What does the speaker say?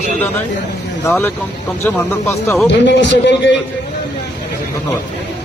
অসুবিধা নেই, নাহলে কমসে কম আন্ডারপাসটা হোক। ধন্যবাদ সকলকেই। ধন্যবাদ।